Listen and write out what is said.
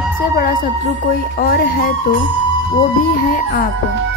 सबसे बड़ा शत्रु कोई और है तो वो भी है आप।